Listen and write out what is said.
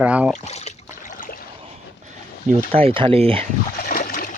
ร้าว อยู่ใต้ทะเล